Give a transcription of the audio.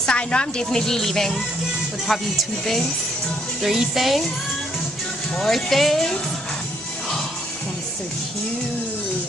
So I know I'm definitely leaving with probably two things, three things, four things. That is so cute.